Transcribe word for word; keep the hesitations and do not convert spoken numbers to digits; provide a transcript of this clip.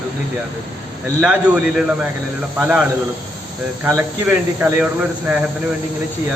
ഒന്നുമില്ലാതെ എല്ലാ ജോലിയിലുള്ള മേഖലയിലുള്ള പല ആളുകളും ഏഹ് കലയ്ക്ക് വേണ്ടി, കലയോടുള്ള ഒരു സ്നേഹത്തിന് വേണ്ടി ഇങ്ങനെ ചെയ്യാൻ.